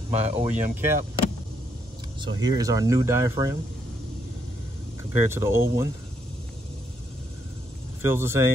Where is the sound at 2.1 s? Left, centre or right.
Centre.